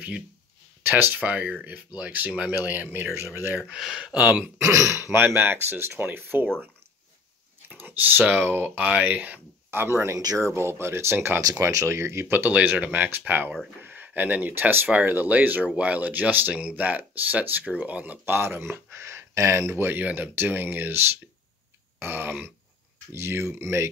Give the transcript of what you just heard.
If you test fire, if like, see my milliamp meters over there, my max is 24. So I'm running Gerbil, but it's inconsequential. You put the laser to max power, and then you test fire the laser while adjusting that set screw on the bottom. And what you end up doing is you make